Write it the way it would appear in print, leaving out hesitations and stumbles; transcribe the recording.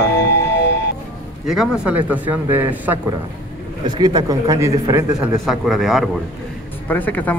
Llegamos a la estación de Sakura, escrita con kanjis diferentes al de Sakura de árbol. Parece que estamos